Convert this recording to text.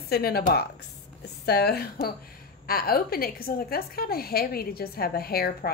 Sitting in a box. So I opened it because I was like, that's kind of heavy to just have a hair product.